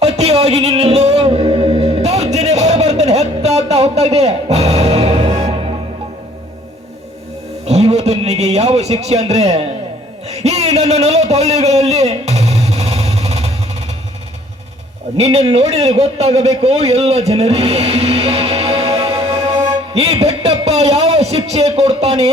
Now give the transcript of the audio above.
ಅತಿಯಾಗಿ ನಿನ್ನನ್ನು ದೌರ್ಜನ್ಯ ಬರಬರ್ತಾನೆ ಹೆಚ್ಚಾಗ್ತಾ ಹೋಗ್ತಾ ಇದೆ. ಇವತ್ತು ನಿನಗೆ ಯಾವ ಶಿಕ್ಷೆ ಅಂದ್ರೆ, ಈ ನನ್ನ 40 ಹಳ್ಳಿಗಳಲ್ಲಿ ನಿನ್ನನ್ನು ನೋಡಿದರೆ ಗೊತ್ತಾಗಬೇಕು ಎಲ್ಲ ಜನರಿಗೆ, ಈ ಬೆಟ್ಟಪ್ಪ ಯಾವ ಶಿಕ್ಷೆ ಕೊಡ್ತಾನೆ.